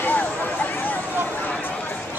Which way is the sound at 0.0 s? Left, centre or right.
Left.